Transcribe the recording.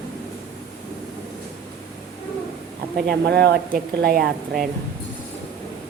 അപ്പം നമ്മൾ ഒറ്റയ്ക്കുള്ള യാത്രയാണ്.